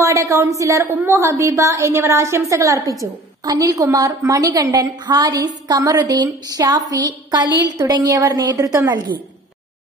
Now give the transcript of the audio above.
Ward councillor Umm ഹബീബ എന്നിവർ ആശംസകൾ അർപ്പിച്ചു. അനിൽകുമാർ, മണികണ്ഠൻ, ഹാരിസ്, കമറുദ്ദീൻ, ഷാഫി, ഖലീൽ തുടങ്ങിയവർ നേതൃത്വം നൽകി.